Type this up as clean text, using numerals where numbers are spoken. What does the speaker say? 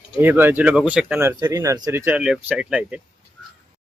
हे बाजूला बघू शकता नर्सरी, नर्सरीच्या लेफ्ट साईडला इथे.